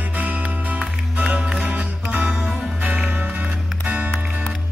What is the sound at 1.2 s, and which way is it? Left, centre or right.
Music, right.